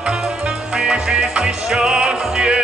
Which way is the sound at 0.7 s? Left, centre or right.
Right.